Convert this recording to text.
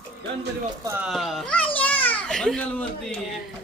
Ganpati Bappa Mangalmurti.